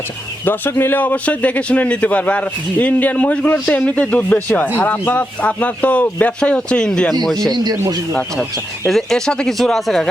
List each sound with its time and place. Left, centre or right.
0.4 s a man's voice: left; by 7.2 s centre
7.5 s speech: right
8.9 s speech: centre